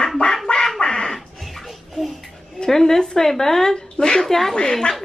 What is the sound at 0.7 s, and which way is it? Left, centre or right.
Duck, left.